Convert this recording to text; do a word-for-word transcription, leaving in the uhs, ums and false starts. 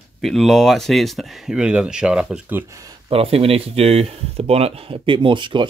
Bit light. See, it's not, it really doesn't show it up as good. But I think we need to do the bonnet a bit more Scotch.